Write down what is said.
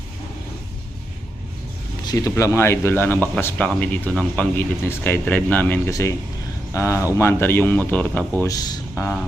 So ito pala mga idol, nagbaklas pala kami dito ng panggilid ng SkyDrive namin kasi umandar yung motor tapos.